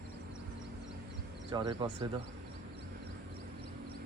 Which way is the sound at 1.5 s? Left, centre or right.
Centre.